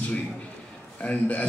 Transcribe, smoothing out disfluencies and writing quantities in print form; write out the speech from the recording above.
And as